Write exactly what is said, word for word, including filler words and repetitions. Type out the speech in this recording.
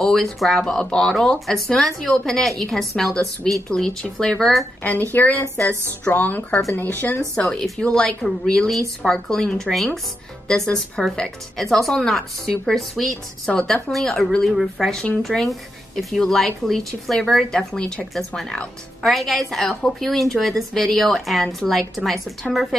Always grab a bottle. As soon as you open it, you can smell the sweet lychee flavor. And here it says strong carbonation, so if you like really sparkling drinks, this is perfect. It's also not super sweet, so definitely a really refreshing drink. If you like lychee flavor, definitely check this one out. Alright guys, I hope you enjoyed this video and liked my September